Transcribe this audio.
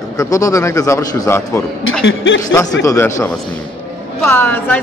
Kad god ode negde završi u zatvoru. Šta se to dešava s njim? Pa, zaista.